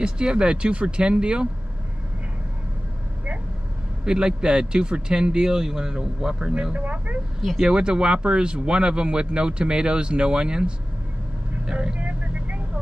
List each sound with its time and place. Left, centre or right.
0.0 s speech: right
4.0 s speech: right
6.7 s speech: right
7.6 s speech: right
12.0 s vehicle: right